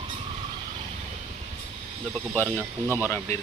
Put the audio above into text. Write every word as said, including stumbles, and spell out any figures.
இந்த பக்கம் பாருங்கள், புங்க மரம் எப்படி இருக்கு.